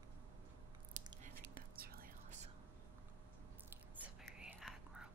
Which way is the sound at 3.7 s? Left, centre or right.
Centre.